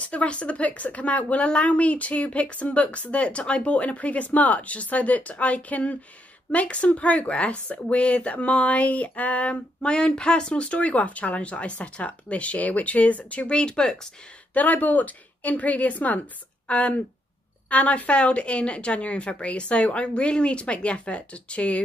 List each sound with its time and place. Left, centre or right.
0.0 s speech: left
14.5 s a woman's voice: left